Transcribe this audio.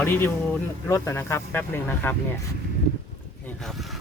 รีวิวรถหน่อยนะครับ แป๊บหนึ่งนะครับเนี่ย นี่ครับ